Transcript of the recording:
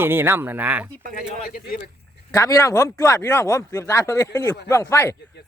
นี่น้ำนั่นนะ ครับพี่น้องผมจวดพี่น้องผมสืบสานประเพณีบั้งไฟ